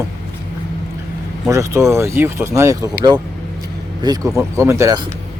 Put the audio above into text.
Може, хто їв, хто знає, хто купляв, пишіть в коментарях.